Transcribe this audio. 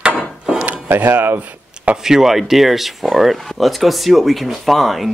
I have a few ideas for it. Let's go see what we can find.